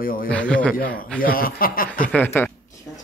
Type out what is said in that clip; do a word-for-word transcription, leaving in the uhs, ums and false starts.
여, 여, 여, 야, 야.